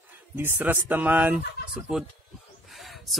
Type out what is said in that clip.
This Rastaman, support.